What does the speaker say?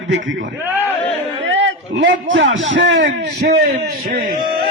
বিক্রি করে। লজ্জা, shame shame shame.